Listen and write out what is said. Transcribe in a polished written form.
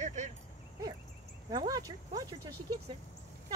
There. Now watch her. Watch her till she gets there.